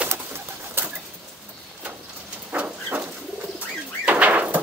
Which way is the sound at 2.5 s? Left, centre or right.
Right.